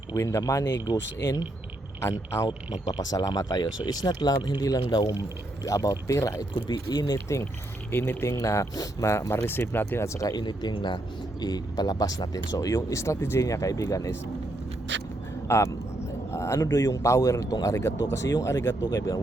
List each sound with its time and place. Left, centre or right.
0.2 s speech: left
2.0 s a man's voice: left
2.8 s a man's voice: left
6.7 s speech: left
7.9 s speech: left
10.1 s a man's voice: left
10.3 s speech: left
11.3 s speech: left
15.4 s a man's voice: left
17.7 s a man's voice: left
18.8 s speech: left